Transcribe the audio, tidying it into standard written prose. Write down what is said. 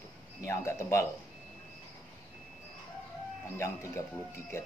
Ini agak tebal, panjang 33.